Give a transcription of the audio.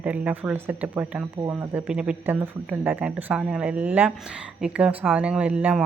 എല്ലാം ഫുൾ സെറ്റപ്പായിട്ടാണ് പോകുന്നത്. പിന്നെ പിറ്റേന്ന് ഫുഡ് ഉണ്ടാക്കാനായിട്ട് സാധനങ്ങളെല്ലാം ഇക്ക സാധനങ്ങളെല്ലാം.